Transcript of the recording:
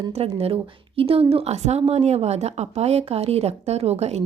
ತಂತ್ರಜ್ಞರು ಇದೊಂದು ಅಸಾಮಾನ್ಯವಾದ ಅಪಾಯಕಾರಿ ರಕ್ತ ರೋಗ.